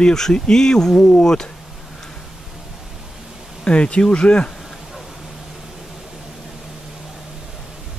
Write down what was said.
И вот эти уже.